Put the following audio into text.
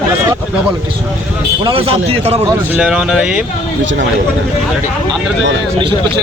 আপনারা বলেন কিছু। ওনারা চাপ দিয়ে তারা বলবেন। বিসমিল্লাহির রহমানির রহিম। নিচে নামাই বলেন।